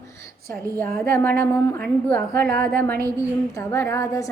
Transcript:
சலியாத மனமும் அன்பு அகலாத மனைவியும் தவறாத.